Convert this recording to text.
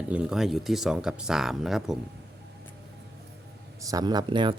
ดมินก็ให้อยู่ที่ 2 กับ 3 นะครับผม สำหรับแนว